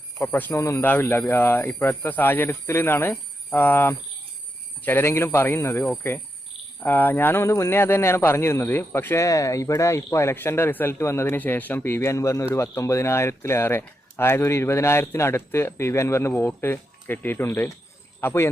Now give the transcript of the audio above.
പ്രശ്നമൊന്നും ഉണ്ടാവില്ല ഇപ്പോഴത്തെ സാഹചര്യത്തിൽ നിന്നാണ് ചിലരെങ്കിലും പറയുന്നത്. ഓക്കെ, ഞാനും ഒന്ന് മുന്നേ അത് തന്നെയാണ് പറഞ്ഞിരുന്നത്. പക്ഷേ ഇവിടെ ഇപ്പോൾ ഇലക്ഷന്റെ റിസൾട്ട് വന്നതിന് ശേഷം PV അൻവറിന് ഒരു 19,000-ത്തിലേറെ, അതായത് ഒരു 20,000-ത്തിനടുത്ത് PV അൻവറിന് വോട്ട് കിട്ടിയിട്ടുണ്ട്. അപ്പോൾ.